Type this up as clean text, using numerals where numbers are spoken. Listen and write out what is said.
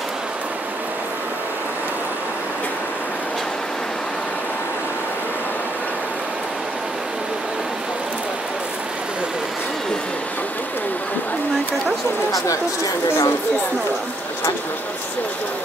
На каташа наша тоже страница снова.